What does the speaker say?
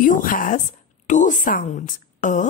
U has two sounds, A.